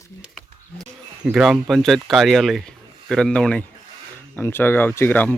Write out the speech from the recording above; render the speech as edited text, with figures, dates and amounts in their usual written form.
ग्रामपंचायत कार्यालय पिरंदवणे, आमच्या गावची ग्राम.